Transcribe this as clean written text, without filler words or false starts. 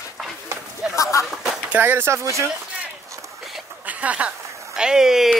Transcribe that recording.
Can I get a selfie with you? Hey.